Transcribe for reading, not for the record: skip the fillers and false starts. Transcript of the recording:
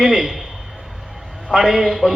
आणि.